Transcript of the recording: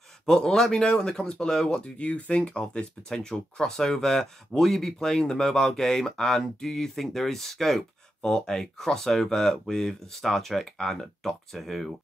But let me know in the comments below, what do you think of this potential crossover? Will you be playing the mobile game, and do you think there is scope for a crossover with Star Trek and Doctor Who?